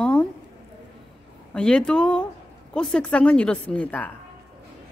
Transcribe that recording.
얘도 꽃 색상은 이렇습니다.